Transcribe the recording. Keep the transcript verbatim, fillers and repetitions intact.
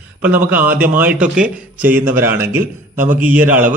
അപ്പോൾ നമുക്ക് ആദ്യമായിട്ടൊക്കെ ചെയ്യുന്നവരാണെങ്കിൽ നമുക്ക് ഈ ഒരു അളവ്.